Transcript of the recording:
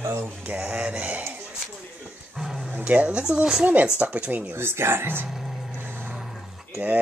Oh, get it. There's a little snowman stuck between you. Who's got it? Get.